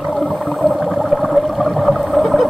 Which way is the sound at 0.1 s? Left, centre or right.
Centre.